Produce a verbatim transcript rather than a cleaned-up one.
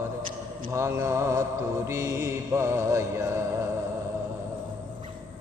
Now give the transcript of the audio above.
ভাঙা তরি বাইয়া।